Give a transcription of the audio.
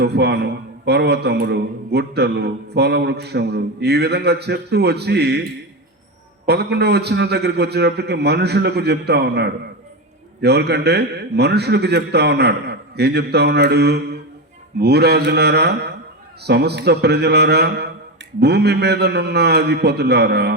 తుఫాను, పర్వతములు, గుట్టలు, ఫలవృక్షములు, ఈ విధంగా చెప్తూ వచ్చి 11వ వచనం దగ్గరికి వచ్చేటప్పటికి మనుషులకు చెప్తా ఉన్నాడు. ఎవరికంటే మనుషులకు చెప్తా ఉన్నాడు. ఏం చెప్తా ఉన్నాడు? భూరాజులారా, సమస్త ప్రజలారా, భూమి మీదనున్న అధిపతులారా.